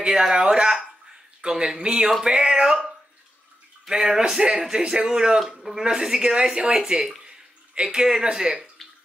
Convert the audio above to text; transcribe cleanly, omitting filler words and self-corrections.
Quedar ahora con el mío, pero no sé, no estoy seguro. No sé si quiero ese o este. Es que no sé.